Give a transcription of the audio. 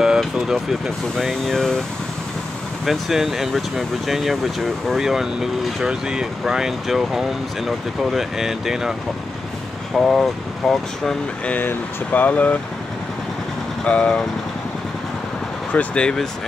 Philadelphia, Pennsylvania. Vincent in Richmond, Virginia. Richard Oreo in New Jersey. Brian Joe Holmes in North Dakota. And Dana Hogstrom in Chapala. Chris Davis